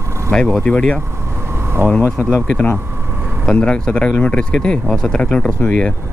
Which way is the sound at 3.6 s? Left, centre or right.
Centre.